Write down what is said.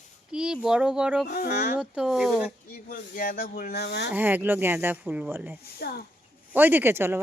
কি বড় বড় ফুল হতো। কি ফুল? গাঁদা ফুল না মা? হ্যাঁ, এগুলো গাঁদা ফুল বলে। ওইদিকে চলো।